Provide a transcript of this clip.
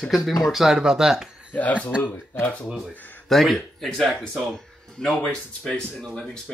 I couldn't be more excited about that. Yeah, absolutely. Absolutely. Thank you. Exactly. So no wasted space in the living space.